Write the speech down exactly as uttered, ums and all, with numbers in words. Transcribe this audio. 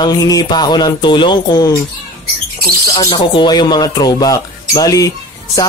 Hingi pa ako ng tulong kung kung saan nakukuha yung mga throwback. Bali, sa